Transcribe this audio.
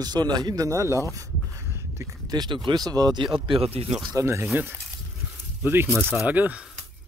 So nach hinten laufe, desto größer war die Erdbeere, die noch dran hängt. Würde ich mal sagen.